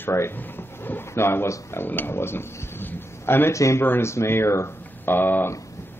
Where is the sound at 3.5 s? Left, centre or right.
Left.